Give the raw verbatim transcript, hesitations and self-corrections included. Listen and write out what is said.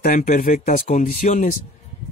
Está en perfectas condiciones.